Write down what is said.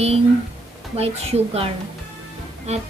White sugar. At